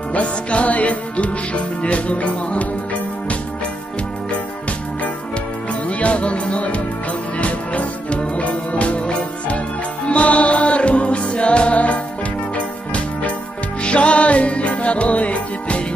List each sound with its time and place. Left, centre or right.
0.1 s music: left
5.9 s music: left